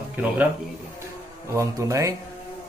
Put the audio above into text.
kg, uang tunai.